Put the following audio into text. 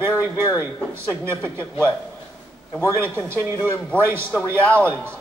Very, very significant way. And we're going to continue to embrace the realities.